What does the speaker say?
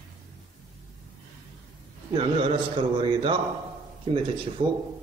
نعملو على شكل وريده كما تتشوفوا.